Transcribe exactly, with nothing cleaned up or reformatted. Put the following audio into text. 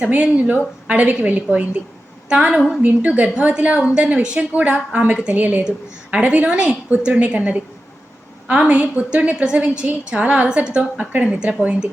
సమయంలో అడవికి వెళ్ళిపోయింది. తాను నిండు గర్భవతిలా ఉందన్న విషయం కూడా ఆమెకు తెలియలేదు. అడవిలోనే పుత్రుణ్ణి కన్నది. ఆమె పుత్రుణ్ణి ప్రసవించి చాలా అలసటతో అక్కడ నిద్రపోయింది.